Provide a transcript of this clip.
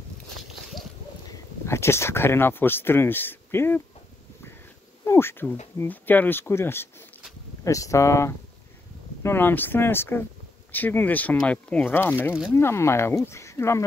Acesta care n-a fost strâns, e, nu știu, chiar îs curios. Ăsta nu l-am strâns, că și unde să mai pun ramele, unde n-am mai avut și l-am.